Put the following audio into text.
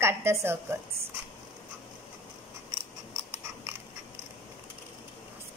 Cut the circles.